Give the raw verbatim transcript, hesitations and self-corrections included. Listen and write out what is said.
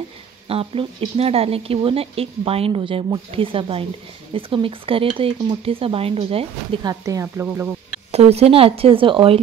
आप लोग इतना डालें कि वो ना एक बाइंड हो जाए, मुट्ठी सा बाइंड। इसको मिक्स करें तो एक मुट्ठी सा बाइंड हो जाए। दिखाते हैं आप लोगों को। तो इसे ना अच्छे से ऑयल।